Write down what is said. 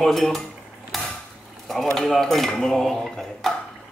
開先咯，斬開先啦，跟住咁樣咯。 OK。